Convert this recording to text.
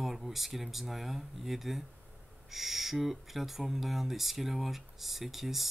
Var bu iskelemizin ayağı. 7. Şu platformun dayandığı iskele var. 8.